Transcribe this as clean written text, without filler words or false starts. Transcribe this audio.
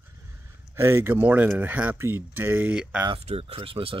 Hey, good morning and happy day after Christmas. I